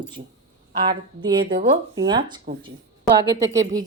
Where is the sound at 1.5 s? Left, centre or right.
Right.